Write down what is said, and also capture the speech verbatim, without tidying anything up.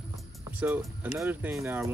So another thing that I